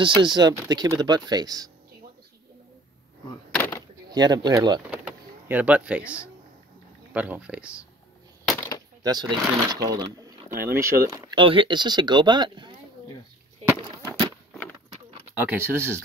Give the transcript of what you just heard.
This is the kid with the butt face. Do you want the CD? What? He had a, here, look. He had a butt face. Butthole face. That's what they pretty much called him. All right, let me show the... Oh, here, is this a GoBot? Yes. Okay, so this is